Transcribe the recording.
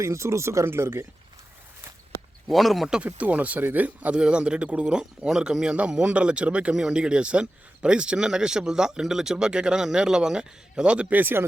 இன்சூரன்ஸும் கரண்ட்டில் இருக்குது. ஓனர் மட்டும் fifth owner sir இது. அதுக்காக தான் அந்த ரேட்டு கொடுக்குறோம். ஓனர் கம்மியாக இருந்தால் 3.5 லட்ச ரூபாய் கம்மி வண்டி கிடையாது சார். ப்ரைஸ் சின்ன நெகோஷியபிள் தான். 2 லட்ச ரூபாய் கேட்குறாங்க. நேரில் வாங்க, ஏதாவது பேசி.